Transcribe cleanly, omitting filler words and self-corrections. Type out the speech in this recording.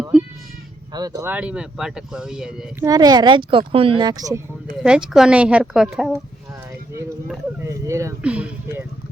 હવે તો વાડીમાં પાટકવા વૈયા જાય. અરે, રજકો ખૂન નાખશે. ખૂંદે. રજકો નહીં હરખો થાવ. હા, જીરું મોટું થાય, જીરામ ખૂન છે.